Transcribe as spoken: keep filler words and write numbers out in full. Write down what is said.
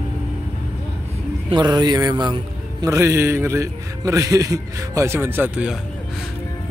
Ngeri memang. Ngeri, ngeri, ngeri. Wah, cuma satu ya.